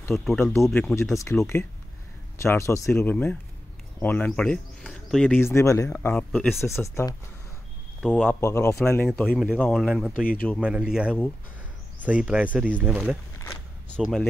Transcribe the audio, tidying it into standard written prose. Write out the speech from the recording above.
तो total 2 brick मुझे 10 kilo के 480 रुपये में ऑनलाइन पड़े। तो ये रीज़नेबल है, आप इससे सस्ता तो आप अगर ऑफलाइन लेंगे तो ही मिलेगा, ऑनलाइन में तो ये जो मैंने लिया है वो सही प्राइस है, रीज़नेबल है। सो मैं।